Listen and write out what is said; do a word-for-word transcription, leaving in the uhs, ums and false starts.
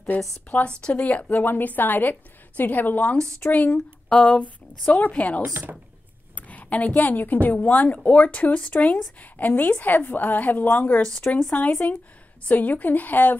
This plus to the, the one beside it. So you'd have a long string of solar panels. And again, you can do one or two strings, and these have, uh, have longer string sizing, so you can have